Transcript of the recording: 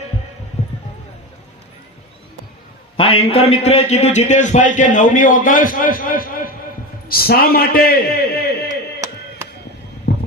આ એન્કર મિત્રએ કીધું, જીતેશભાઈ, કે 9મી ઓગસ્ટ શા માટે?